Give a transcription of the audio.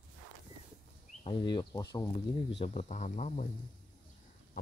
Hanya dia kosong begini bisa bertahan lama ini.